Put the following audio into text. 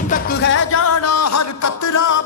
तक है जाना हर कतरा।